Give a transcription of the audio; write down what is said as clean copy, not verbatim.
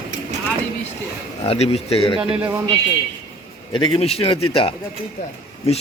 আড়ি 20 টাকা। আটি 20 টাকা। নিলে 50 টাকা। এটা কি মিষ্টি না তিতা? এটা তিতা।